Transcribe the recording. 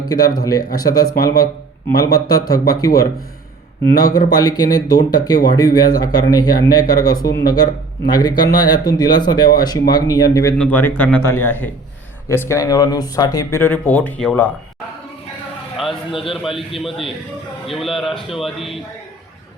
थकीतदार झाले. अशातच मालमत्ता थकबाकीवर नगरपालिकेने 2% वाढीव व्याज आकारणे हे अन्यायकारक असून नागरिकांना यातून दिलासा द्यावा, अशी मागणी या निवेदनाद्वारे करण्यात आली आहे. SK 9 Yeola न्यूजसाठी ब्युरो रिपोर्ट, येवला. आज नगरपालिकेमध्ये येवला राष्ट्रवादी.